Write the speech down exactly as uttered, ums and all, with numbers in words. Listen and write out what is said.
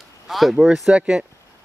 February second.